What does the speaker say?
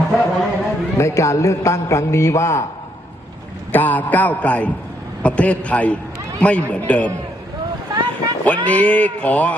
ในการเลือกตั้งครั้งนี้ว่า กาก้าวไกลประเทศไทยไม่เหมือนเดิม วันนี้ขอ